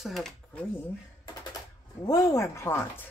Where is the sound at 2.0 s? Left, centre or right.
Left.